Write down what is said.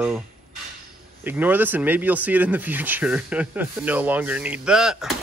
So ignore this and maybe you'll see it in the future. No longer need that.